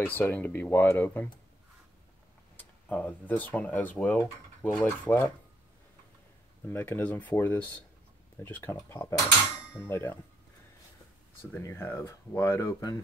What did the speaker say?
Setting to be wide open. This one as well will lay flat. The mechanism for this, they just kind of pop out and lay down. So then you have wide open.